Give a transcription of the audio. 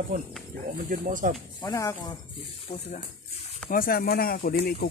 Di mo man jud mo usab. Mo na ako. Puso na. Mo na ako dili ko.